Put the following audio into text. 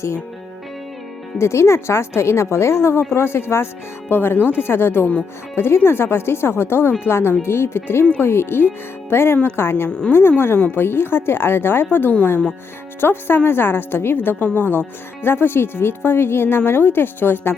Дитина часто і наполегливо просить вас повернутися додому. Потрібно запастися готовим планом дій, підтримкою і перемиканням. Ми не можемо поїхати, але давай подумаємо, що б саме зараз тобі допомогло. Запишіть відповіді, намалюйте щось на